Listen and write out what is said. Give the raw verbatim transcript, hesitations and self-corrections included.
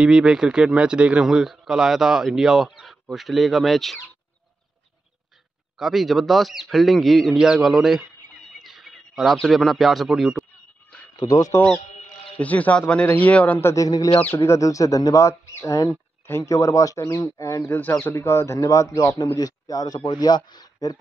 TV पे cricket match देख रहे होंगे, कल आया था इंडिया ऑस्ट्रेलिया का मैच। काफ़ी ज़बरदस्त फील्डिंग की इंडिया वालों ने। और आप सभी अपना प्यार सपोर्ट यूट्यूब। तो दोस्तों इसी के साथ बने रहिए और अंत तक देखने के लिए आप सभी का दिल से धन्यवाद। And thank you for watch timing and दिल से आप सभी का धन्यवाद जो आपने मुझे प्यार और सपोर्ट दिया। मेरे।